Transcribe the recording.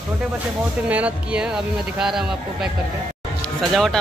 छोटे बच्चे बहुत ही मेहनत किए हैं, अभी मैं दिखा रहा हूँ आपको पैक करके। सजावट।